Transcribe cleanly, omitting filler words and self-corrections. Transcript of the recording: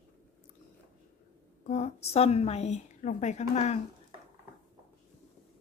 ก็ซ่อนไหมลงไปข้างล่าง